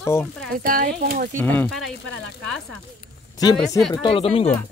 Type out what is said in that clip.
Oh. Está esponjosita. Para ir para la casa. Siempre, siempre, todos los domingos.